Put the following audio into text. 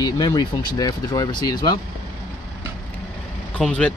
Memory function there for the driver's seat as well. Comes with